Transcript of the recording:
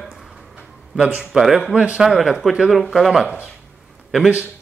Να τους παρέχουμε σαν εργατικό κέντρο Καλαμάτας. Εμείς